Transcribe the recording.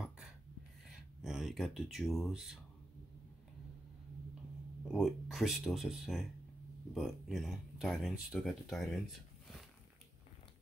You got the jewels, what crystals I say, but you know, diamonds. Still got the diamonds.